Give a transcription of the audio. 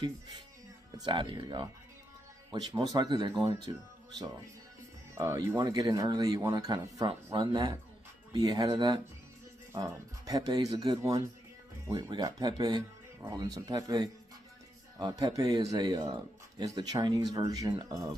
It's out of here, y'all. Which most likely they're going to. So you want to get in early. You want to kind of front run that, be ahead of that. Pepe is a good one. We got Pepe. We're holding some Pepe. Pepe is the Chinese version of